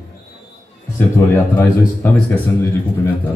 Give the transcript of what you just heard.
Sentou ali atrás, eu estava esquecendo de cumprimentar.